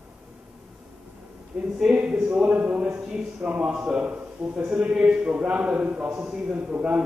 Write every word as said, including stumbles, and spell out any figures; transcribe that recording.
In SAFe, this role is known as Chief Scrum Master, who facilitates program level processes and program